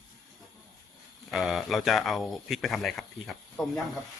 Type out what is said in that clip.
เราจะเอาพริกไปทำอะไรครับพี่ครับ ต้มยำครับ